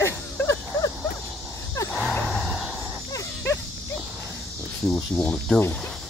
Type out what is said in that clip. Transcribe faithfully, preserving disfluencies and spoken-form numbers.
Let's see what she wanna do.